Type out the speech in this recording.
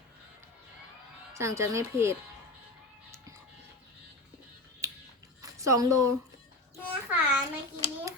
สั่งจากในเพจ2 โล แม่ค่ะมากินนี่